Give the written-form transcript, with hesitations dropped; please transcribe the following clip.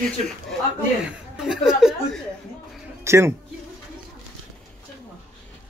Keliń.